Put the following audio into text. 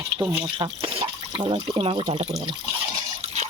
তো মশা ভালো একটু, এ মা গো, চালটা পড়ে গেল।